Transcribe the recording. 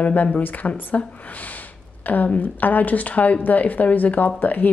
I remember is cancer. And I just hope that if there is a God, that he